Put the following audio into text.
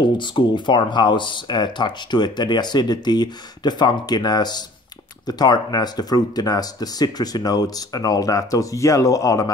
Old school farmhouse touch to it. And the acidity, the funkiness, the tartness, the fruitiness, the citrusy notes and all that. Those yellow